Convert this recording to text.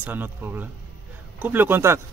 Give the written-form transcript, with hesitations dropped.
Ça notre problème. Coupe le contact.